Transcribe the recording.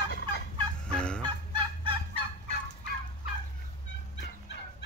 (no speech)